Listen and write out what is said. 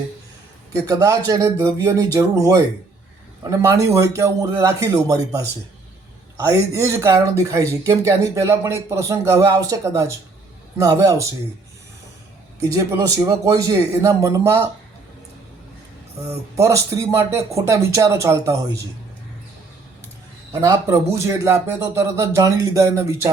કે કદાચ એને દ્રવ્યની જરૂર હોય અને માન્યું હોય કે હું રાખી લઉં મારી પાસે. આ એ જ કારણ દેખાય છે. કેમ કે આની પહેલાં પણ એક પ્રસંગ હવે આવશે કદાચ, ના હવે આવશે, કે જે પેલો સેવક હોય છે એના મનમાં પર સ્ત્રી માટે ખોટા વિચારો ચાલતા હોય છે અને આ પ્રભુ છે એટલે આપે તો તરત જ જાણી લીધા એના વિચાર.